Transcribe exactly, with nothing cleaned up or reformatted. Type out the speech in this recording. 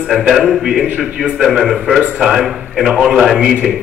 And then we introduce them in the first time in an online meeting.